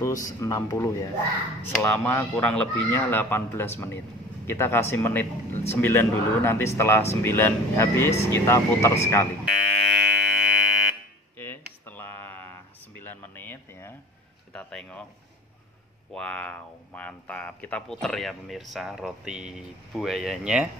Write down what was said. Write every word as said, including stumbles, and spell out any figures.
enam puluh ya, selama kurang lebihnya delapan belas menit. Kita kasih menit sembilan dulu, nanti setelah sembilan habis kita putar sekali. Oke, setelah sembilan menit ya, kita tengok. Wow, mantap. Kita putar ya pemirsa roti buayanya.